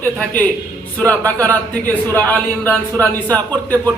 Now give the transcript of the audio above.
থাকে, সূরা বাকারাত থেকে সূরা আলী ইমরান, সূরা নিসা পড়তে পড়তে।